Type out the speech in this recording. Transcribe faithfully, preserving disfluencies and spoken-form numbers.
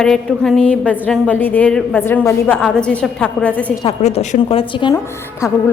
আর একটুখানি বজরংবলীদের, বজরংবলী বা আরও যেসব ঠাকুর আছে সেই ঠাকুরের দর্শন করাচ্ছি। কেন ঠাকুরগুলো।